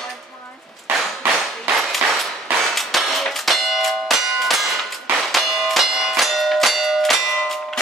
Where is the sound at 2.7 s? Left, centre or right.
Centre.